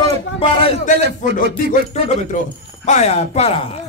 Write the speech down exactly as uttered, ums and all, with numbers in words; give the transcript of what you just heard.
Para el teléfono, digo el cronómetro. Vaya, para.